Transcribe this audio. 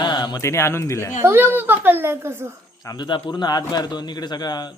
हा, मग त्यांनी आणून दिल्या. बबल्या मग पकडलंय कसं? आमचं तर पूर्ण आत बाहेर दोन्हीकडे सगळा.